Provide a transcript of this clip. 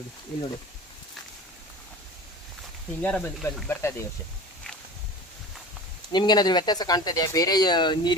ಇಲ್ಲಿ ನೋಡಿ, ಹಿಂಗಾರ ಬರ್ತಾ ಇದೆ ಈ ವರ್ಷ. ನಿಮ್ಗೇನಾದ್ರೂ ವ್ಯತ್ಯಾಸ ಕಾಣ್ತಾ ಇದೆಯಾ ಬೇರೆ ನೀರು?